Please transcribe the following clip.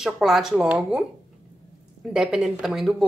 Chocolate logo, dependendo do tamanho do bolo.